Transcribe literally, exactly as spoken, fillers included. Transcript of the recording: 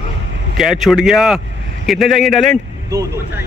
Catch छूट गया। कितने चाहिए टैलेंट? दो दो।